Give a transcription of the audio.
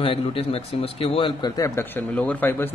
है gluteus Maximus के, वो हेल्प करते हैं एबडक्शन में। Lower fibres.